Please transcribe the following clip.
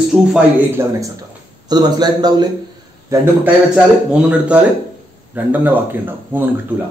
2, 5, 8, 11 etcetera. അത് മനസ്സിലായിട്ടുണ്ടാവില്ലേ? രണ്ട് മിഠായി വെച്ചാൽ മൂന്നെണ്ണം എടുത്താൽ രണ്ടെണ്ണം ബാക്കിയുണ്ടാവും, മൂന്നെണ്ണം കിട്ടൂല.